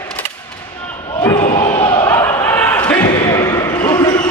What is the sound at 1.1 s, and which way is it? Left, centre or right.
Slam, centre.